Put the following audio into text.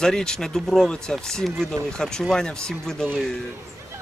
Зарічне, Дубровиця, всім видали харчування, всім видали.